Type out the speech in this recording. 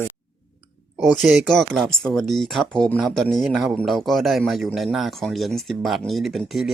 โอเคก็กลับสวัสดีครับผมนะครับตอนนี้นะครับผมเราก็ได้มาอยู่ในหน้าของเหรียญ10 บาทนี้เป็นที่เรียบ